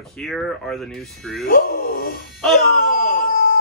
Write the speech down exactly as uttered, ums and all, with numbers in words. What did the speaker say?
Here are the new screws. Oh!